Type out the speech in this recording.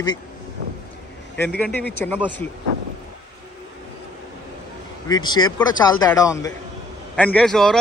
ఇవి ఎందుకంటే ఇవి చిన్న బస్సులు, వీటి షేప్ కూడా చాలా తేడా ఉంది. And guys overall.